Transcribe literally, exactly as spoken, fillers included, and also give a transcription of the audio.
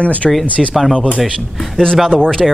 The street and C-spine immobilization. This is about the worst area.